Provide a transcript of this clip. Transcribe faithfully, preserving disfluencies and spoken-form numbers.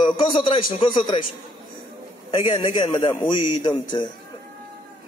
Concentration, concentration. Again, again, madam. We don't. Uh...